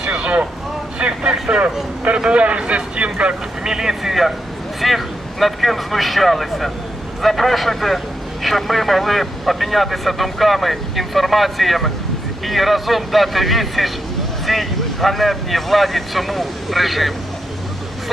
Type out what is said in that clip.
СІЗО, всіх тих, хто перебував у застінках, в міліціях, всіх, над ким знущалися. Запрошуйте, щоб ми могли обмінятися думками, інформаціями і разом дати відсіч цій ганебній владі, цьому режиму.